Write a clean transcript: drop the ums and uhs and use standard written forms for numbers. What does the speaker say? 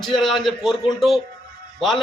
జరగాలని చెప్పి కోరుకుంటూ వాళ్ళ.